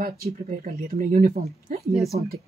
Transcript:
अच्छी प्रिपेयर कर लिया तुमने, यूनिफॉर्म है, यूनिफॉर्म।